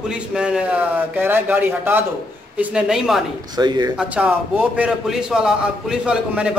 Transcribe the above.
Police में कह रहा है गाड़ी हटा दो, इसने नहीं मानी। सही है। अच्छा, वो फिर पुलिस वाले को मैंने।